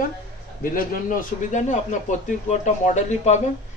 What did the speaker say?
বিলের জন্য অসুবিধা নেই, আপনার প্রত্যেকটা মডেলই পাবেন।